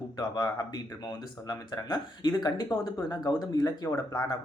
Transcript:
கூப்பிட்டு வா அப்படின்ற மாதிரி வந்து சொல்ல ஆரம்பிச்சாங்க. இது கண்டிப்பாக வந்து பார்த்தீங்கன்னா கௌதம் இலக்கியோட பிளானாக.